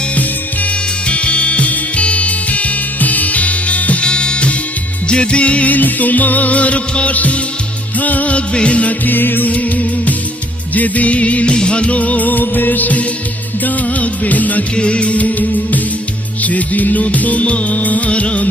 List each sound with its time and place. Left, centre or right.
1.0 s music: left
4.0 s music: left
5.7 s music: left
8.5 s music: left
8.9 s music: left
11.4 s music: left
13.7 s music: left
14.8 s music: left
15.2 s music: left
18.1 s music: left